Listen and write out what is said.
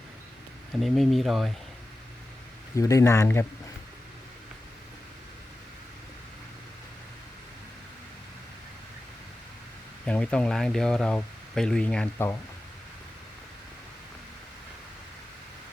อันนี้ไม่มีรอย อยู่ได้นานครับ ยังไม่ต้องล้างเดี๋ยวเราไปลุยงานต่อ